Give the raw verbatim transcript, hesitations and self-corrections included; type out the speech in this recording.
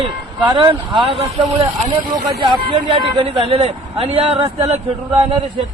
कारण हा रस्त्यामुळे अनेक लोकांचे अपघात या ठिकाणी झालेले आहे आणि या रस्त्याला खेटून राहणारे शेतकरी.